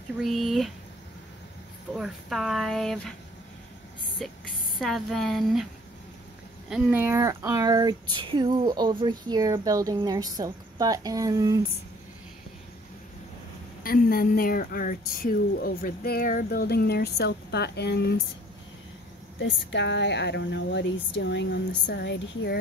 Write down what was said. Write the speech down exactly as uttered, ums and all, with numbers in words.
Three, four, five, six, seven. And there are two over here building their silk buttons. And then there are two over there building their silk buttons. This guy, I don't know what he's doing on the side here.